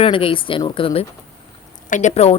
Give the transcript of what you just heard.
ഇപ്പോഴാണ് ഗൈസ് ഞാൻ ഓർക്കുന്നത്, എന്റെ.